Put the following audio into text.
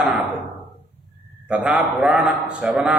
తథా పురాణ శ్రవణ.